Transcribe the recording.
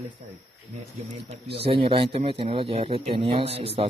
Señora gente, me tiene las llaves retenidas, está.